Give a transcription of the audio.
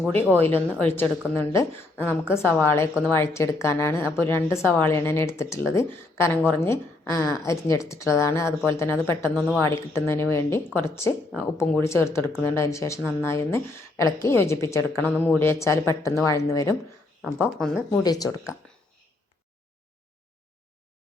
കൂടി ഓയിലൊന്ന് ഒഴിച്ചെടുക്കുന്നുണ്ട്. നമുക്ക് സവാളയൊക്കെ ഒന്ന് വഴറ്റിയെടുക്കാനാണ്. അപ്പോൾ 2 സവാളയാണ് ഞാൻ എടുത്തിട്ടുള്ളത്. കനം കുറഞ്ഞ് അരിഞ്ഞെടുത്തിട്ടുള്ളതാണ്. അതുപോലെ തന്നെ അത് പെട്ടെന്നൊന്ന് വാടി കിട്ടുന്നതിന് വേണ്ടി കുറച്ച് ഉപ്പും കൂടി ചേർത്തെടുക്കുന്നുണ്ട്. അതിന് ശേഷം നന്നായി ഒന്ന് ഇളക്കി യോജിപ്പിച്ചെടുക്കണം. ഒന്ന് മൂടി വെച്ചാൽ പെട്ടെന്ന് വഴന്ന് വരും. അപ്പോൾ ഒന്ന് മൂടി വെച്ച് കൊടുക്കാം.